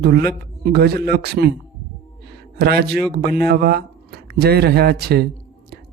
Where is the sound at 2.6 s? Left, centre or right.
Right.